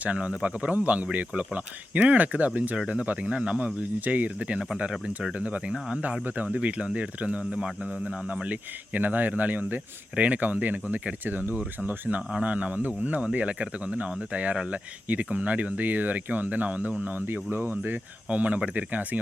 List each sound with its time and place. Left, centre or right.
0.0 s speech: right
2.7 s speech: right
4.8 s speech: centre
8.4 s speech: right
17.2 s speech: right
18.3 s speech: right